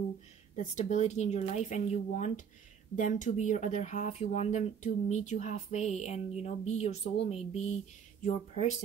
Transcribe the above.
The stability in your life, and you want them to be your other half. You want them to meet you halfway and, you know, be your soulmate, be your person.